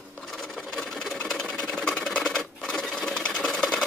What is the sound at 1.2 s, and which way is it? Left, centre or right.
Sewing machine, centre.